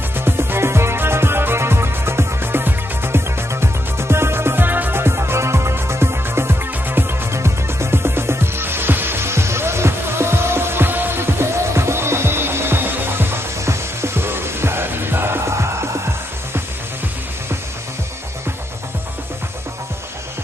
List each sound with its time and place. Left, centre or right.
0.1 s music: right
7.3 s music: right